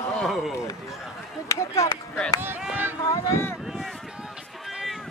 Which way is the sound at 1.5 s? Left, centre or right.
Left.